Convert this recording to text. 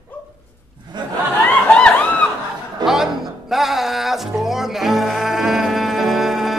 Unmasked for man.